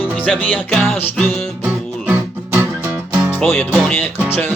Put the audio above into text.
I zabija każdy ból. Twoje dłonie.